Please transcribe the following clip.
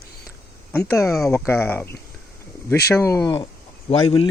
అంతా ఒక విష వాయువుల్ని.